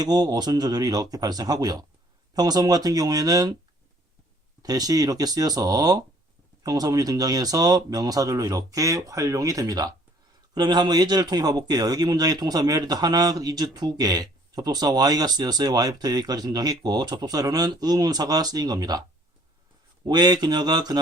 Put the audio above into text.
어순 조절이 이렇게 발생하고요. 평서문 같은 경우에는 that이 이렇게 쓰여서 평서문이 등장해서 명사절로 이렇게 활용이 됩니다. 그러면 한번 예제를 통해 봐볼게요. 여기 문장의 동사 married 하나, is 두 개, 접속사 why가 쓰여서 why부터 여기까지 등장했고 접속사로는 의문사가 쓰인 겁니다. 왜 그녀가 그날